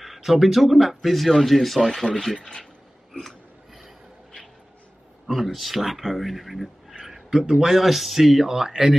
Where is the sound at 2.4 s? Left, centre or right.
Left.